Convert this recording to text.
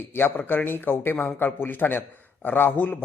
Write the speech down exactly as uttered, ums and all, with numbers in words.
या प्रकरणी कवठे महांकाळ पोलीस ठाण्यात राहुल.